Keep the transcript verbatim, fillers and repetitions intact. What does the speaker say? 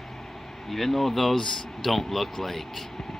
Even though those don't look like